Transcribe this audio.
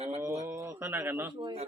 โอ้เข้าหน้ากันเนาะ